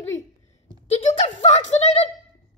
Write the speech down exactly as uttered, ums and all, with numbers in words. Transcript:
Me? Did you get vaccinated?